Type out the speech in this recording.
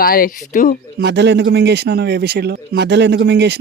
RX2. మధ్యలో ఎందుకు మింగేసినావు నువ్వు ఏబిసిడీలో? మధ్యలో ఎందుకు మింగేసినావు?